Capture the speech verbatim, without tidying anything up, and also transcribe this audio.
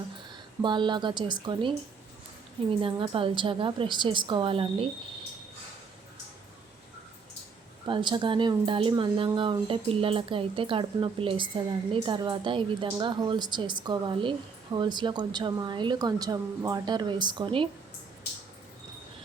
Ball లాగా చేసుకొని ఈ విధంగా పల్చగా ప్రెస్ చేసుకోవాలండి. పల్చగానే ఉండాలి, మందంగా ఉంటే పిల్లలకి అయితే కడుపు నొప్పి లేస్తుందండి. తర్వాత ఈ విధంగా హోల్స్ చేసుకోవాలి. హోల్స్లో కొంచెం ఆయిల్, కొంచెం వాటర్ వేసుకొని.